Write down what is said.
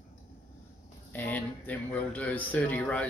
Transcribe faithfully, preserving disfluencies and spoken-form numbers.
And then we'll do thirty rows.